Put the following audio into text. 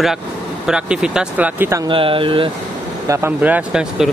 beraktivitas lagi tanggal 18 dan seterusnya.